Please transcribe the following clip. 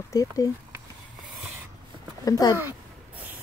Tiếp đi. Nắm tay.